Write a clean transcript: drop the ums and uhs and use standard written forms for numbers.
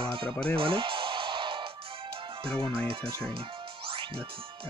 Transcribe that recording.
Atraparé, ¿vale? Pero bueno, ahí está el shiny. Ya está.